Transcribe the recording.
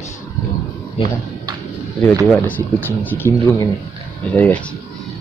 Ya kan? Tiba-tiba ada si kucing si Kimbrung ini. Ya, saya guys.